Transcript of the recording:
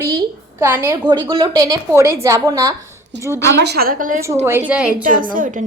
কানের ঘড়িগুলো টেনে পড়ে যাব না, যদি আমার সাদা কালারের কিছু হয়ে যায় এর জন্য। ওইটা।